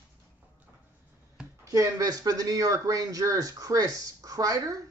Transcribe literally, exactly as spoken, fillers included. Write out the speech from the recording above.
Canvas for the New York Rangers, Chris Kreider.